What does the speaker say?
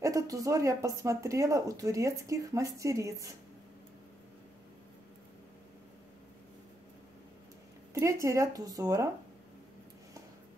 Этот узор я посмотрела у турецких мастериц. Третий ряд узора.